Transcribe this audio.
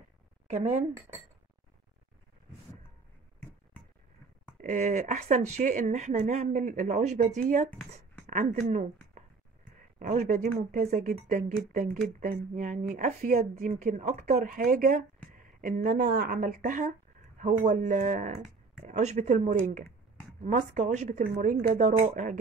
كمان أحسن شيء ان إحنا نعمل العشبة ديت عند النوم. العشبة دي ممتازة جدا جدا جدا، يعني أفيد يمكن أكتر حاجة ان أنا عملتها هو عشبة المورينجا. ماسك عشبة المورينجا ده رائع.